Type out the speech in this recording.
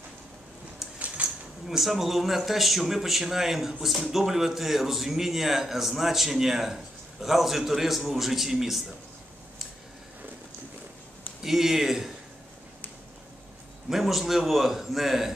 І саме головне те, що ми починаємо усвідомлювати розуміння значення галузі туризму в житті міста. І ми, можливо, не